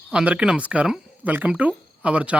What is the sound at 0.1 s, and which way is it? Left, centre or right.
Speech, centre.